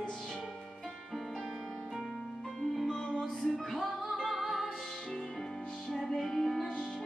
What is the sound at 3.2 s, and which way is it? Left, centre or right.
Music, centre.